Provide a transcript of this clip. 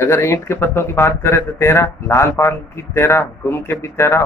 अगर ईंट के पत्तों की बात करें तो 13, लाल पान की 13, हुकुम के भी 13।